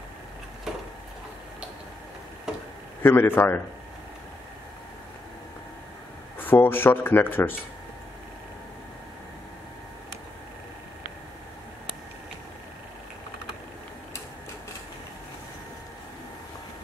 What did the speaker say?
Humidifier. 4 short connectors.